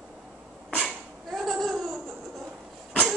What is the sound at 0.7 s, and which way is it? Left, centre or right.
Laughter, centre.